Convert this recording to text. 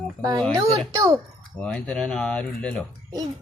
പന്ത് കൊടുത്തു. വാങ്ങിത്തരാൻ ആരും ഇല്ലല്ലോ.